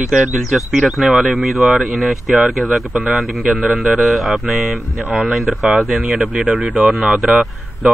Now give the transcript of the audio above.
ठीक है, दिलचस्पी रखने वाले उम्मीदवार इन इश्तिहार के हज़ार के 15 दिन के अंदर अंदर आपने ऑनलाइन दरख्वास्त देनी है www.nadra।